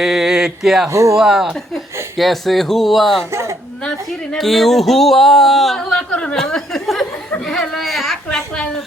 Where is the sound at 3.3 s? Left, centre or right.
Right.